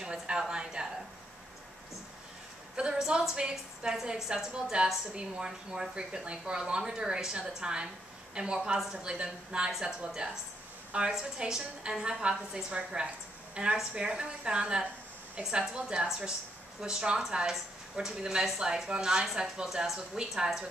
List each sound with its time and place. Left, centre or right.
0.0 s speech: centre
2.7 s a sound: centre
3.0 s speech: centre
5.1 s a woman's voice: centre